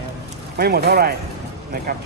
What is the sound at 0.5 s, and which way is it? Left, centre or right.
Speech, right.